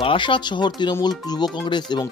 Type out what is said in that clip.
বারাসাত শহর তৃণমূল যুব কংগ্রেস এবং